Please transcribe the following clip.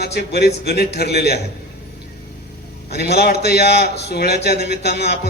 बरेच गणित ठरलेले आहेत आणि मला वाटतं या सोहळ्याच्या निमित्तानं आपण.